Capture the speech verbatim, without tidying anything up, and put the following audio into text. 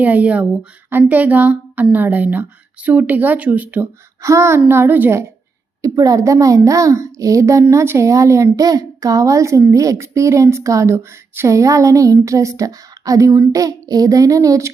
అయ్యావు అంతేగా అన్నాడాయన సూటిగా చూస్తూ. హా అన్నాడు జై. ఇప్పుడు అర్థమైందా? ఏదన్నా చేయాలి అంటే కావాల్సింది ఎక్స్పీరియన్స్ కాదు, చేయాలనే ఇంట్రెస్ట్. అది ఉంటే ఏదైనా నేర్చు.